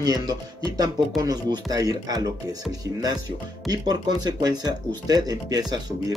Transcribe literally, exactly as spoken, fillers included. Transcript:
Y tampoco nos gusta ir a lo que es el gimnasio, y por consecuencia usted empieza a subir.